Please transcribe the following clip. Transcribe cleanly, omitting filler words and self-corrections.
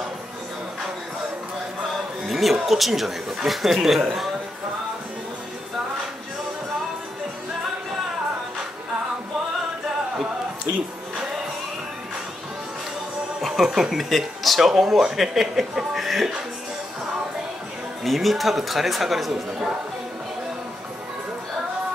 耳落っこちんじゃねえかって。めっちゃ重い。耳たぶ垂れ下がりそうですね、これ。